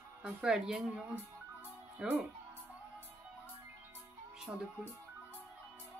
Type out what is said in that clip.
Un peu alien, genre. Oh. Chair de poule.